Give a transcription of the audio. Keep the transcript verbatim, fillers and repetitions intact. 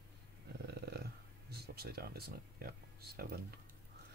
Uh, this is upside down, isn't it? Yep, seven.